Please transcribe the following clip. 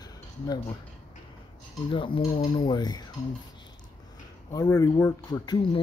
Never. We got more on the way. I already worked for two more.